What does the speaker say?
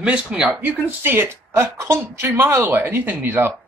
Mist coming out, you can see it a country mile away. And you think to yourself,